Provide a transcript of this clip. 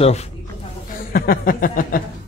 Yourself.